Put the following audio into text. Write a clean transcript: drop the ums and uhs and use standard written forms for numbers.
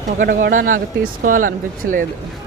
ఒకటి కూడా నాకు తీసుకోవాలనిపించలేదు.